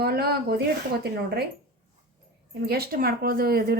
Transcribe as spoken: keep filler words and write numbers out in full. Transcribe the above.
ಬೌಲ ಗೋಧಿ ಹಿಟ್ಟು ತೊಗೋತೀನಿ ನೋಡ್ರಿ. ನಿಮ್ಗೆ ಎಷ್ಟು ಮಾಡ್ಕೊಳ್ಳೋದು ಇದು.